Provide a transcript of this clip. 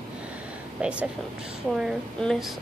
Wait a second for Miss.